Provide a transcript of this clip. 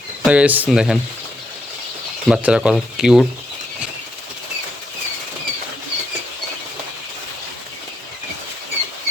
Guys দেখেন বাচ্চারা কত কিউট।